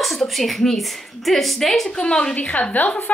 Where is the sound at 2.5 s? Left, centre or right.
Left.